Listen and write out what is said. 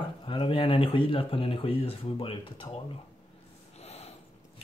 Här har vi en energi delat på en energi och så får vi bara ut ett tal då.